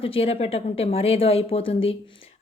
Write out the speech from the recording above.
చీర పెట్టకుంటే మరేదో అయిపోతుంది.